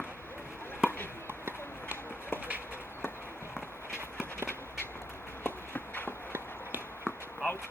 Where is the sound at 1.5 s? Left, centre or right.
Left.